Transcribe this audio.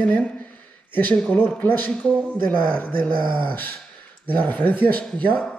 Tienen es el color clásico de las referencias ya.